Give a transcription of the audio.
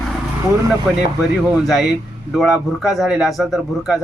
पूर्णपणे बरी होऊन जाईल. डोळा भुरका झालेला असेल तर भुरका.